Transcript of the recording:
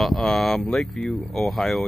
Lakeview, Ohio.